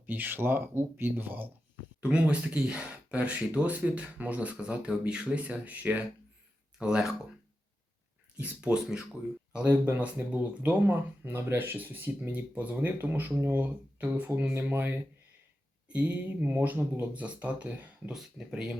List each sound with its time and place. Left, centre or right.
0.0 s speech: right
2.0 s speech: centre
8.4 s speech: centre
9.6 s speech: right
18.1 s speech: centre